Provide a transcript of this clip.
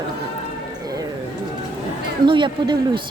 Ну, я подивлюся.